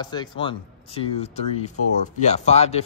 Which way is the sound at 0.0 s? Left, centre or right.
Centre.